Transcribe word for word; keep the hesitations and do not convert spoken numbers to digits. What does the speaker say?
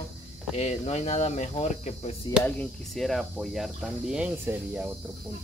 Eh, no hay nada mejor que pues si alguien quisiera apoyar también sería otro punto.